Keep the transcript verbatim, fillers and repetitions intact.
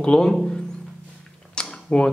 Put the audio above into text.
Уклон. Вот.